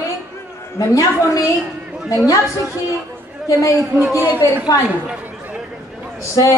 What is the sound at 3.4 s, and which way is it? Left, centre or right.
Speech, left.